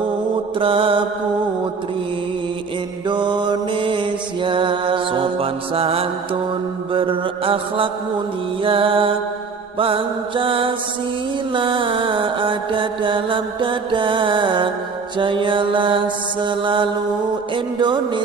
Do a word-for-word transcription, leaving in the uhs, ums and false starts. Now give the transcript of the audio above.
Putra putri Indonesia, sopan santun berakhlak mulia, Pancasila ada dalam dada, jayalah selalu Indonesia.